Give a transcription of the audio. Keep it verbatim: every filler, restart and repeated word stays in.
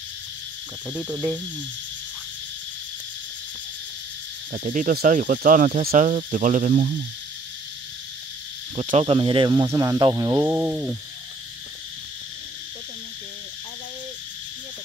Có thể đi tôi đen. Có thể đi tôi sợ có chó nó theo sợ bị bao nhiêu bên mua. Có chó cái mình đây mua sao mà ăn tao hiểu.